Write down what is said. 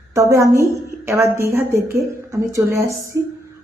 তবে আমি এবার দীঘা থেকে আমি চলে আসছি।